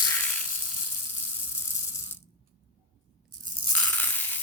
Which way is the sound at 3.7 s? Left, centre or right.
Centre.